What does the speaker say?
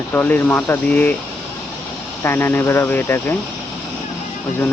ট্রলির মাথা দিয়ে টাইনা নিয়ে বেরোবে এটাকে, ওই জন্য।